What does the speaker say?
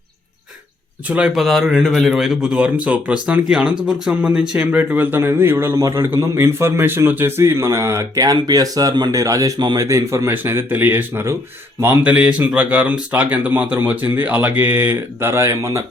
July 16, 2025 బుధవారం. So ప్రస్తుతానికి అనంతపూర్కి సంబంధించి ఏం రేట్లు వెళ్తానేది ఈ వీడియోలో మాట్లాడుకుందాం. ఇన్ఫర్మేషన్ వచ్చేసి మన can PSR మండి రాజేష్ మామ అయితే ఇన్ఫర్మేషన్ అయితే తెలియజేసినారు. మామ తెలియజేసిన ప్రకారం స్టాక్ ఎంత మాత్రం వచ్చింది, అలాగే ధర ఏమన్నా